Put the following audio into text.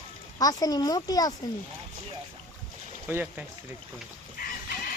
আসেনি, মোটি আসেনি। ওই একটা এসছে দেখতে পাচ্ছি।